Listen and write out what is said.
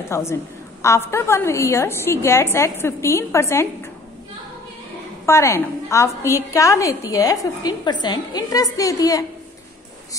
Thousand. After 1 year she gets at 15% per annum. आप ये क्या लेती है? 15% इंटरेस्ट लेती है।